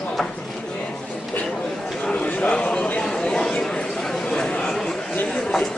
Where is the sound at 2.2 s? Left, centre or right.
Left.